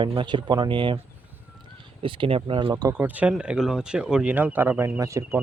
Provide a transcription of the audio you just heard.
মাছের পোনা নিয়ে। স্ক্রিনে আপনারা লক্ষ্য করছেন, এগুলো হচ্ছে অরিজিনাল তারাবাইন মাছের পোনা।